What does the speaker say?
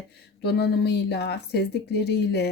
donanımıyla, sezdikleriyle.